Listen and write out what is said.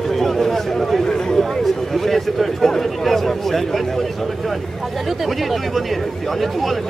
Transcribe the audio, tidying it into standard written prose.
Іваниці кажуть, що вони до тебе дзвонять, хай дзвонять до начальника. Ходіть до Іваниці, а не дзвоните.